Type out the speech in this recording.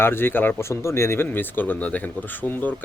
আর যে কালার পছন্দ নিয়ে নেবেন, মিস করবেন না। দেখেন কত সুন্দর।